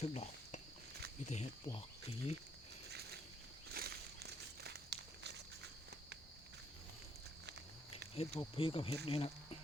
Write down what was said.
ทุกดอก มีแต่เห็ดปวกผี เห็ดปวกผีกับเห็ดนี่นะ